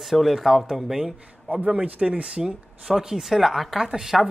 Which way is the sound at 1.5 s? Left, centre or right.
Right.